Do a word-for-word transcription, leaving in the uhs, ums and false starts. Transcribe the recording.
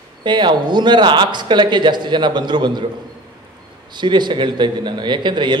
ಏ ಆ ಹೂನಾರ ಹಾಕ್ಸ್ಕೊಳ್ಳೋಕ್ಕೆ ಜಾಸ್ತಿ ಜನ ಬಂದರು ಬಂದರು ಸೀರಿಯಸ್ ಆಗಿ ಹೇಳ್ತಾ ಇದ್ದೀನಿ ನಾನು. ಯಾಕೆಂದರೆ.